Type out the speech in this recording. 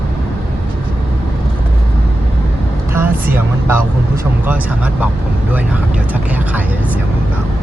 ถ้าเสียงมันเบาคุณผู้ชมก็สามารถบอกผมด้วยนะครับ เดี๋ยวจะแก้ไขเสียงมันเบา